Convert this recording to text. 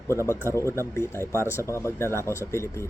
Na magkaroon ng bitay para sa mga magnanakaw sa Pilipinas.